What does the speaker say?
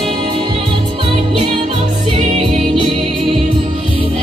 Под небом синим.